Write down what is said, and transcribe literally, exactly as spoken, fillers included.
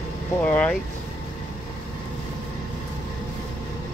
Four eight.